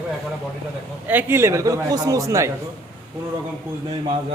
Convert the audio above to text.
এখানে বডিটা দেখো। একই লেভেল, কোনো কুচমুচ নাই। কোনো রকম কুচ নেই। মাজা।